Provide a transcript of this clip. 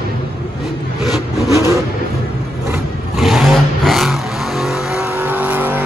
(no speech)